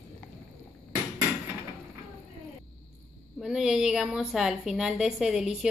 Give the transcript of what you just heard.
Bueno, ya llegamos al final de este delicioso.